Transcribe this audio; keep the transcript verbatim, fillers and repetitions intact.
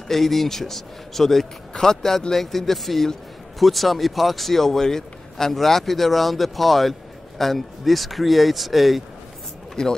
Eight inches. So they cut that length in the field, put some epoxy over it, and wrap it around the pile, and this creates a, you know,